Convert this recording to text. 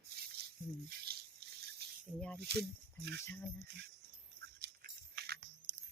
เป็นหญ้าที่ขึ้นธรรมชาตินะคะ